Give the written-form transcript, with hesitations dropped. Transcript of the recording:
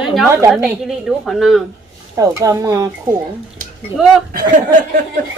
Nó chậm này chỉ đi đủ họ nào. Tàu có mà khổ.